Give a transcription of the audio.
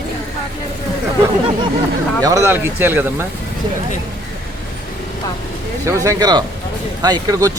ఎవరి దానికి ఇచ్చేయాలి కదమ్మా. శివశంకరరావు ఇక్కడికి వచ్చి.